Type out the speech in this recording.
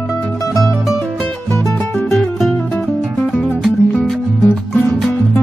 (no speech)